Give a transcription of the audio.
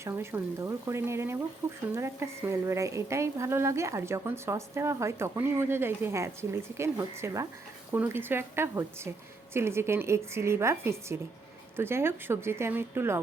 সঙ্গে সুন্দর করে নেড়ে নেব। খুব সুন্দর একটা স্মেল বেরায়, এটাই ভালো লাগে। আর যখন সস দেওয়া হয় তখনই বোঝা যায় যে হ্যাঁ, চিলি চিকেন হচ্ছে বা কোনো কিছু একটা হচ্ছে, chilli chicken, egg chilli বা ফিশ চিলি। তো যাই হোক, সবজিতে আমি একটু লবণ।